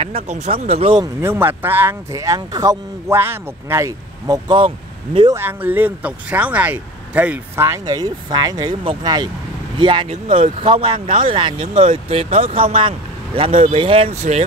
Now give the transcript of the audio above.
Nó còn sống được luôn. Nhưng mà ta ăn thì ăn không quá một ngày một con. Nếu ăn liên tục 6 ngày thì phải nghỉ một ngày. Và những người không ăn đó là những người tuyệt đối không ăn, là người bị hen suyễn.